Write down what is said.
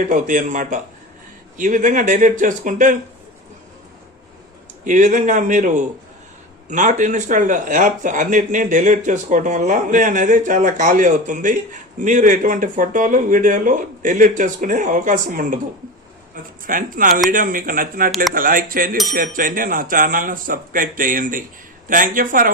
అవుతాయి అన్నమాట. ఈ విధంగా డిలీట్ చేసుకుంటే, ఈ విధంగా మీరు not installed apps అన్నిటినీ డిలీట్ చేసుకోవడం వల్ల మెమరీ అనేది చాలా ఖాళీ అవుతుంది. మీరు ఎటువంటి ఫోటోలు, వీడియోలు డిలీట్ చేసుకునే అవకాశం ఉండదు. ఫ్రెండ్స్, నా వీడియో మీకు నచ్చినట్లయితే లైక్ చేయండి, షేర్ చేయండి, నా ఛానల్ను సబ్స్క్రైబ్ చేయండి. Thank you for.